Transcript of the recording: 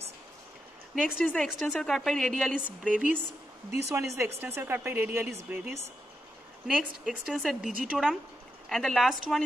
Next is the extensor carpi radialis brevis. This one is the extensor carpi radialis brevis. Next, extensor digitorum, and the last one